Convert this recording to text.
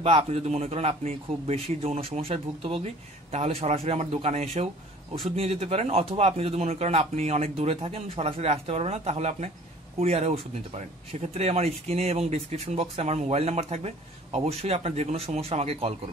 বা আপনি যদি মনে করেন আপনি খুব বেশি যৌন সমস্যায় ভুক্তভোগী, তাহলে সরাসরি আমার দোকানে এসেও ওষুধ নিয়ে যেতে পারেন, অথবা আপনি যদি মনে করেন আপনি অনেক দূরে থাকেন, সরাসরি আসতে পারবেন না, তাহলে আপনি কুরিয়ারে ওষুধ নিতে পারেন। সেক্ষেত্রে আমার স্ক্রিনে এবং ডিসক্রিপশন বক্সে আমার মোবাইল নাম্বার থাকবে, অবশ্যই আপনার যে কোনো সমস্যা আমাকে কল করবেন।